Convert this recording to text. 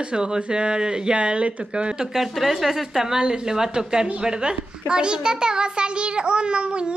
O sea, ya le tocaba tocar 3 veces tamales, le va a tocar, ¿verdad? Ahorita te va a salir uno.